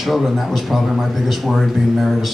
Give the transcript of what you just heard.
Children, that was probably my biggest worry, being married.